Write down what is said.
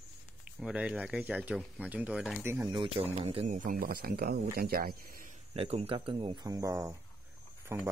Và đây là cái trại chuồng mà chúng tôi đang tiến hành nuôi chuồng bằng cái nguồn phân bò sẵn có của trang trại để cung cấp cái nguồn phân bò.